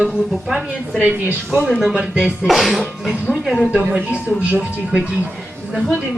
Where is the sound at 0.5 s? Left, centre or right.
Centre.